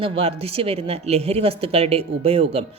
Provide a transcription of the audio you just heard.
വർദ്ധിച്ചു വരുന്ന ലഹരി വസ്തുക്കളുടെ ഉപയോഗം.